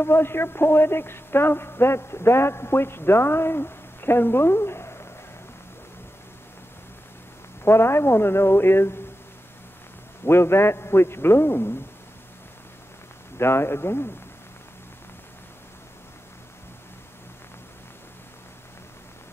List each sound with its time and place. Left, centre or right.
0.0 s speech: left
7.6 s a man's voice: left
10.2 s a man's voice: left
13.4 s a man's voice: left